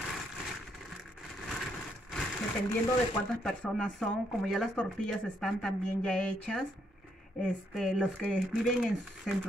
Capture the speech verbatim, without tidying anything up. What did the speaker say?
Dependiendo de cuántas personas son, como ya las tortillas están también ya hechas, este, los que viven en Centro